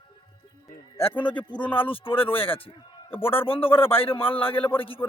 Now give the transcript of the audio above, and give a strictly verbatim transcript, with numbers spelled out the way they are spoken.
এখনও যে পুরনো আলু স্টোরে রয়ে গেছে, বর্ডার বন্ধ করার বাইরে মাল না গেলে পরে কি করে?